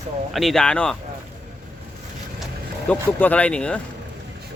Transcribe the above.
อันนี้ดาเนาะ ตกตัวเท่าไหรนี่เหรอ?